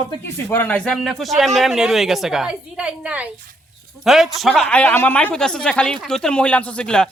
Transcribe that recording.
তো কিছুই বড় নাই, যেমনে খুশি এমনি এমনি রয়ে গেছে গা। জিরাই নাই। এই সকাল আমার মাই কইতাছে যে খালি কেউ তোর মহিলা আনছিস এগুলা।